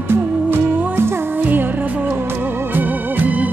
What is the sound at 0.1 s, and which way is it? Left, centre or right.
Music, right.